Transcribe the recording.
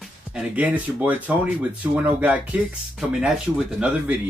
And again, it's your boy Tony with 210 Got Kicks coming at you with another video.